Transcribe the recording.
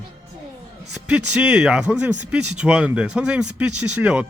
스피치. 야, 선생님 스피치 좋아하는데 선생님 스피치 실력.